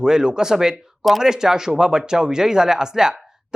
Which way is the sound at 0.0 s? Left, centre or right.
Centre.